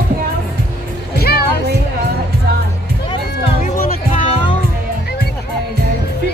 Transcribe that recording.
We want a cow.